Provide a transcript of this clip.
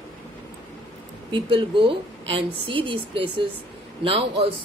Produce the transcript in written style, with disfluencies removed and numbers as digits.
People go and see these places now also.